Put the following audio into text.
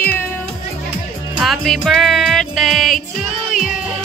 You. Happy birthday to you.